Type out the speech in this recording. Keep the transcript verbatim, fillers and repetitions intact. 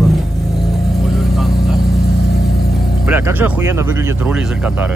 Полиуретаном, да? Бля, как же охуенно выглядит руль из Алькантары.